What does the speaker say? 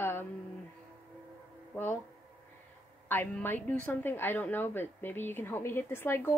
Well, I might do something, I don't know, but maybe you can help me hit this like goal.